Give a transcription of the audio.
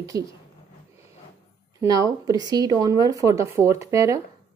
Now proceed onward for the fourth para.